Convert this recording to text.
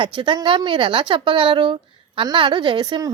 ఖచ్చితంగా మీరెలా చెప్పగలరు? అన్నాడు జయసింహుడు.